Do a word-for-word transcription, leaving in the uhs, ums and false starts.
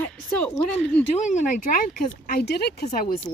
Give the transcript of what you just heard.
So what I've been doing when I drive, because I did it because I was